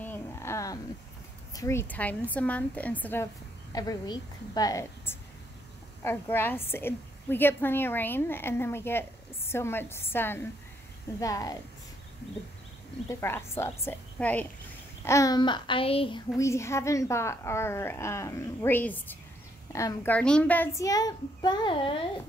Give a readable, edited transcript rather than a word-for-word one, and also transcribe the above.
3 times a month instead of every week, but our grass, we get plenty of rain and then we get so much sun that the grass loves it, right? We haven't bought our raised gardening beds yet, but